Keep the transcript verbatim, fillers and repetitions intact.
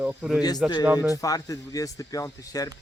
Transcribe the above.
O której zaczynamy. dwudziestego czwartego, dwudziestego piątego sierpnia.